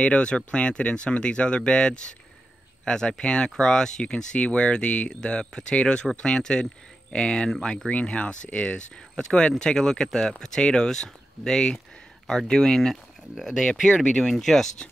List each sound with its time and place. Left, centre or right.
0.0 s speech: left; by 14.7 s centre